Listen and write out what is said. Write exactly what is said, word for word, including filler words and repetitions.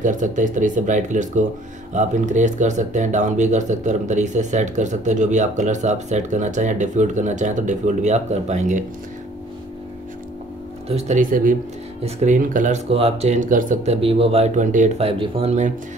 कर सकते हैं। इस तरीके से ब्राइट कलर्स को आप इंक्रीज कर सकते हैं, डाउन भी कर सकते हैं और अपने तरीके से सेट कर सकते हैं। जो भी आप कलर्स आप सेट करना चाहें या डिफ्यूज करना चाहें तो डिफ्यूज भी आप कर पाएंगे। तो इस तरीके से भी स्क्रीन कलर्स को आप चेंज कर सकते हैं Vivo Y twenty eight five G phone में।